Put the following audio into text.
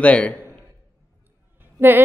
There. The